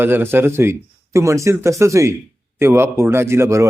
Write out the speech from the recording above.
रिवाजानुसारच होईल, तू म्हणशील तसंच होईल. तेव्हा पूर्णाजीला बरं.